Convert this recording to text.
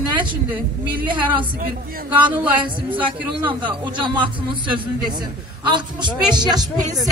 Nə üçündür? Milli hər hansı bir qanun layihəsi müzakirə olunanda o cəmaatının sözünü desin. 65 yaş pensiya.